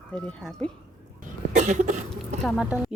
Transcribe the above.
Very happy. టమాటాలు.